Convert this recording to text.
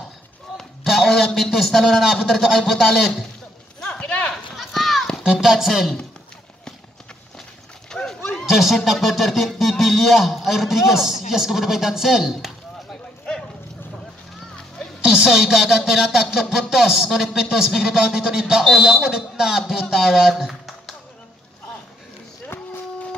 Baoy ang mintis, talo na napunta rito kay Butalid. To Dancel. Jersey number 13, Bibilia ay Rodriguez. Yes, gumuna by Dancel. Tisoy gaganti ng 3 puntos. Ngunit mintis, big rebound dito ni Baoy ang ngunit na bitawan.